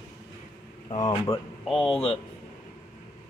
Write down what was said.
But all the